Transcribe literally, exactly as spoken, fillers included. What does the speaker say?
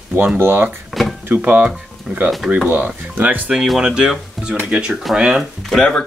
One block, two block, we got three block. The next thing you wanna do is you wanna get your crayon. Whatever